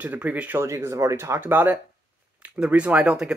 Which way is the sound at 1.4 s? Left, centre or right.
Right.